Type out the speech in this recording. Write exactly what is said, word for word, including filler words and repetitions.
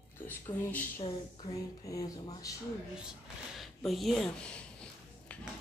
This green shirt, green pants, and my shoes. But yeah.